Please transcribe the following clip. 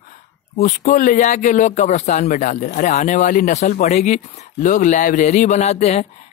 उसको ले जाके लोग कब्रिस्तान में डाल दे। अरे आने वाली नस्ल पढ़ेगी, लोग लाइब्रेरी बनाते हैं।